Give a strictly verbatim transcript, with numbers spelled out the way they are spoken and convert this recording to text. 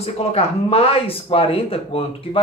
Você colocar mais quarenta, quanto que vai